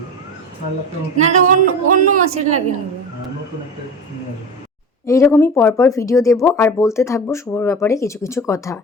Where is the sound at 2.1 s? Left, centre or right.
Right.